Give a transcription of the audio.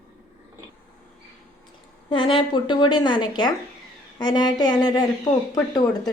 ഞാൻ പുട്ടുപൊടി നനയ്ക്കാം. അതിനായിട്ട് ഞാനൊരല്പം ഉപ്പിട്ട് കൊടുത്തിട്ടുണ്ട്.